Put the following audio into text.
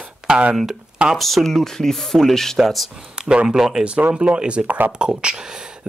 and absolutely foolish that Laurent Blanc is. Laurent Blanc is a crap coach.